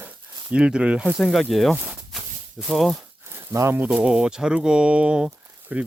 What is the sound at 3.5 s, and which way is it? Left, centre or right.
Speech, right.